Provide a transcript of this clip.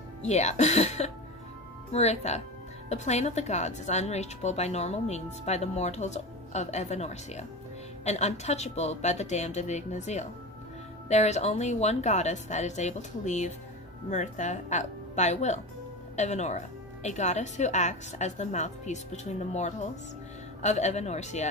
Yeah. Maritha, the plane of the gods, is unreachable by normal means by the mortals of Evanorsia, and untouchable by the damned of Ignizil. There is only one goddess that is able to leave Maritha by will, Evanora, a goddess who acts as the mouthpiece between the mortals of Evanorsia